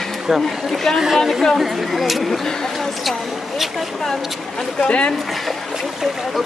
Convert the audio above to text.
Ja. Die camera aan de kant. Aan de kant. Dan.